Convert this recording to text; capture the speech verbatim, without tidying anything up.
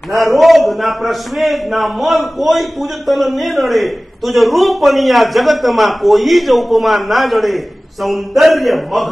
ના રોગ, ના પ્રસ્વેદ, ના મલ, કોઈ તુજ તન ને નડે. તુજ રૂપની આ જગતમાં કોઈ જ ઉપમા ના જડે. સૌંદર્ય મઘ.